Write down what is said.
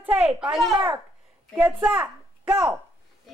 Tape, on your mark. Get set, go.